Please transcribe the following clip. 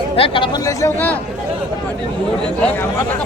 కడపని లేసావుగా.